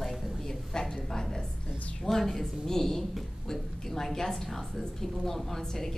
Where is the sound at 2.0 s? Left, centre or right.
Centre.